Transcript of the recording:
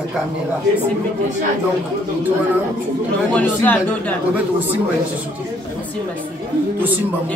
Caméra. Donc moto wana tobe tokosimba lisusu te, tosimba.